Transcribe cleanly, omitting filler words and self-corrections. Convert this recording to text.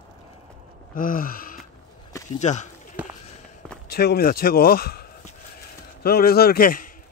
아, 진짜 최고입니다, 최고. 저는 그래서 이렇게.